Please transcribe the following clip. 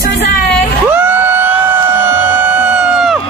Jose.